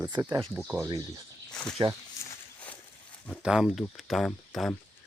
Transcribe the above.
Це теж буковий ліс. Хоча отам дуб, там, там.